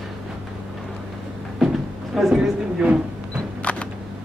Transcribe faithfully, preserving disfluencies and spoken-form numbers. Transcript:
Воскресным днем.